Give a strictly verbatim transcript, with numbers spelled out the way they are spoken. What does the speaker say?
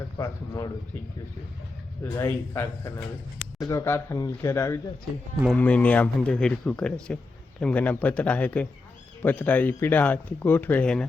પાછું મોડું થઈ ગયું છે, તો જાય કારખાના હવે. તો કારખાના ઘેર આવી જાય છે. મમ્મીને આમ હંધે હિરખું કરે છે, કેમ કે એના પતરા હે કે પતરા એ પીડા હાથથી ગોઠવે છે ને.